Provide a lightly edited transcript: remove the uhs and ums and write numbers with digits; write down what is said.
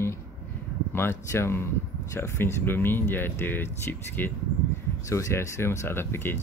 Macam shark fin sebelum ni, dia ada chip sikit. So saya rasa masalah packaging.